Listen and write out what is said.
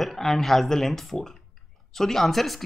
and has the length 4. So the answer is